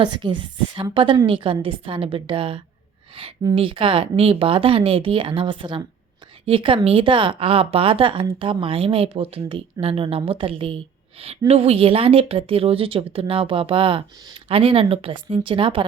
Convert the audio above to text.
సంపదను నీకు అందిస్తాను బిడ్డ. నీ బాధ అనేది అనవసరం. ఇక మీద ఆ బాధ అంతా మాయమైపోతుంది. నన్ను నమ్ము తల్లి. నువ్వు ఇలానే ప్రతిరోజు చెబుతున్నావు బాబా అని నన్ను ప్రశ్నించినా.